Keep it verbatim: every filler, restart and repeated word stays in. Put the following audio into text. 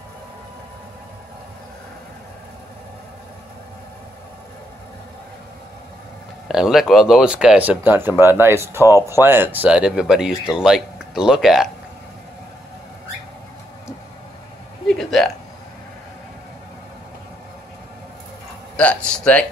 And look what those guys have done to my nice tall plants that everybody used to like to look at. Look at that. That's thank.